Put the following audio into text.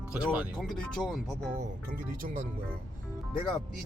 거짓말 아니에요. 경기도 이천 봐봐. 경기도 이천 가는 거야. 내가 이.